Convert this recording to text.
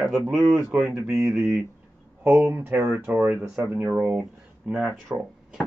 The blue is going to be the home territory, the 7-year-old natural.